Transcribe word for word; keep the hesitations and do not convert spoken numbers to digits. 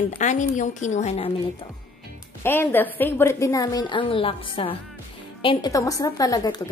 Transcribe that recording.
And anim yung kinuha namin ito. And the favorite din namin ang laksa. And ito, masarap talaga ito.